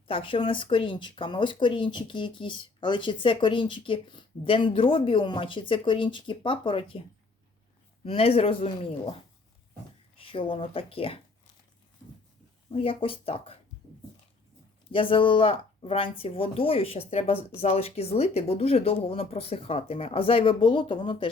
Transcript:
Так, що в нас з корінчиками? Ось корінчики якісь. Але чи це корінчики дендробіума, чи це корінчики папороті? Незрозуміло, що воно таке. Ну, якось так. Я залила вранці водою, зараз треба залишки злити, бо дуже довго воно просихатиме. А зайве болото, воно теж.